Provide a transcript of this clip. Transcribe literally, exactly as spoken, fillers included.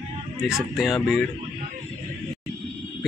देख सकते हैं आप भीड़।